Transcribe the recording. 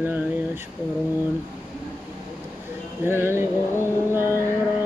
لا يشكرون. ذلكم الله.